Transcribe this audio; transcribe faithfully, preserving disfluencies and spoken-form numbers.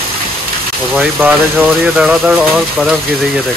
तो वही बारिश हो रही है धड़ाधड़ और बर्फ़ गिर रही है।